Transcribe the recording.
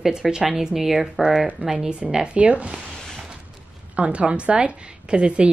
It's for Chinese New Year for my niece and nephew on Tom's side, because it's a